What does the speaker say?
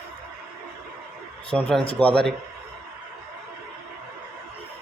So friends, Godavari.